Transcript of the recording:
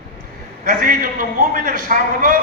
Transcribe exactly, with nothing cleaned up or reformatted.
কাজে এই জন্য মুমিনের শান হলো।